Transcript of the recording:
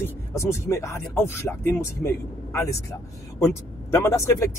Was muss ich mehr? Ah, den Aufschlag, den muss ich mehr üben. Alles klar. Und wenn man das reflektiert,